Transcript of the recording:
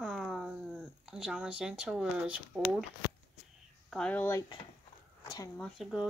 Zamazenta was old. Got it like 10 months ago.